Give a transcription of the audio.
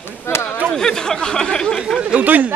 Jõutunn!